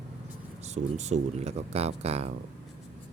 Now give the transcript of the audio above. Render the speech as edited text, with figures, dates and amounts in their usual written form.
00 แล้วก็ 99